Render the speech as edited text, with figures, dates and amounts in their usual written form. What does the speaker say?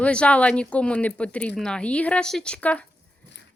Лежала нікому не потрібна іграшечка.